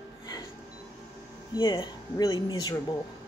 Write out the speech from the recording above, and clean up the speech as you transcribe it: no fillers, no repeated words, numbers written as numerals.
Yeah, really miserable.